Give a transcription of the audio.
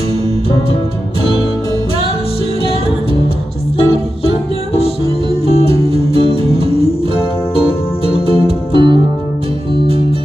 Brown sugar, just like a young girl should.